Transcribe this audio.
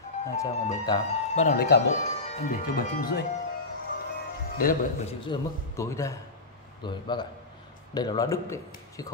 278. Bác nào lấy cả bộ em để cho 7,5 triệu. Đấy là 7,5 triệu là mức tối đa rồi bác ạ. Đây là loa Đức đấy chứ không.